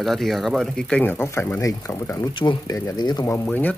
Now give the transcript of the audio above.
Ngoài ra thì các bạn đăng ký kênh ở góc phải màn hình cộng với cả nút chuông để nhận được những thông báo mới nhất.